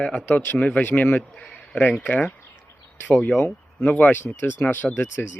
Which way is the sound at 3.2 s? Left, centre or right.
Centre.